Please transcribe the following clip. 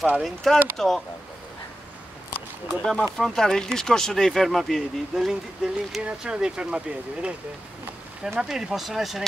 Fare. Intanto dobbiamo affrontare il discorso dei fermapiedi, dell'inclinazione dei fermapiedi, vedete? I fermapiedi possono essere